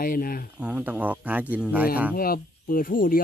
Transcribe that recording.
นะ อ๋อ มันต้องออกหากินหลายทาง แม่น เพราะว่าเปิดฮูเดีย